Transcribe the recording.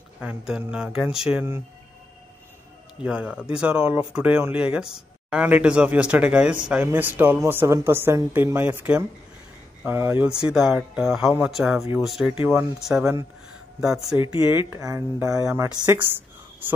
And then Genshin. Yeah, these are all of today only, I guess. And it is of yesterday, guys. I missed almost 7% in my FKM. You'll see that how much I have used. 81, 7, that's 88, and I am at 6. So